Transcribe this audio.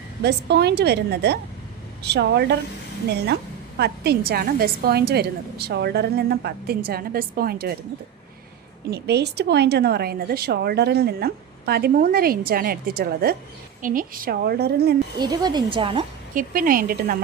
Bus point വരുന്നത് shoulder നിന്നും 10 ഇഞ്ചാണ് ബസ് പോയിന്റ് വരുന്നത്. ഷോൾഡറിൽ നിന്നും 10 ഇഞ്ചാണ് ബസ് പോയിന്റ് വരുന്നത്. ഇനി വേസ്റ്റ് പോയിന്റ് എന്ന് പറയുന്നത് ഷോൾഡറിൽ നിന്നും 13.5 ഇഞ്ചാണ് എടുത്തിട്ടുള്ളത്. ഇനി ഷോൾഡറിൽ നിന്ന് 20 ഇഞ്ചാണ് ഹിപ്പിന് വേണ്ടിയിട്ട് നമ്മൾ.